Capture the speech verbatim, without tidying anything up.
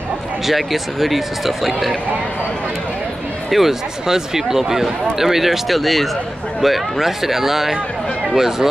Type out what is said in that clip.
Jackets and hoodies and stuff like that. There was tons of people over here. I mean, there still is, but when I said that line was